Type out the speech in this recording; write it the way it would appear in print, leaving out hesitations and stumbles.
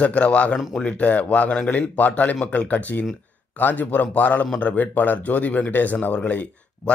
சக்கர வாகனம் உள்ளிட்ட வாகனங்களில் பாட்டாளி மக்கள் கட்சியின் காஞ்சிபுரம் பாராளுமன்ற வேட்பாளர் ஜோதி வெங்கடேசன் அவர்களை.